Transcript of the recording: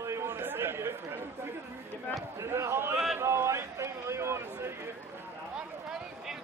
You want to see you. There's a whole heap of 08 people who want to see you.